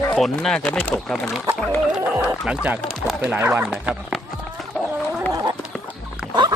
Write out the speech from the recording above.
ฝนน่าจะไม่ตกครับวันนี้ หลังจากตกไปหลายวันนะครับ